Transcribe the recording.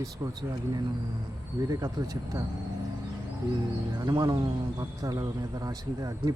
తీసుకోవచ్చు. అది నేను వేరే కథలో చెప్తా. ఈ అనుమానం పత్రాల మీద రాసింది అగ్ని.